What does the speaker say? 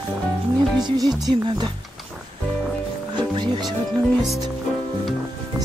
Мне ведь идти надо. Уже приехать в одно место.